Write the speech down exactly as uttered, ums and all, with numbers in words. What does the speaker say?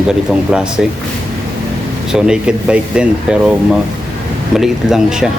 Ganitong klase. So naked bike din pero ma- maliit lang siya.